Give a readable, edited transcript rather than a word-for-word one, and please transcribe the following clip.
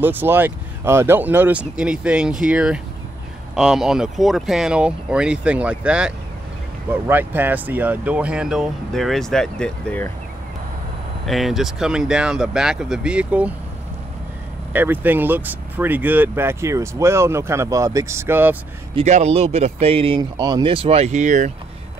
Looks like. Don't notice anything here on the quarter panel or anything like that, but right past the door handle, there is that dent there. And just coming down the back of the vehicle, everything looks pretty good back here as well. No kind of big scuffs. You got a little bit of fading on this right here.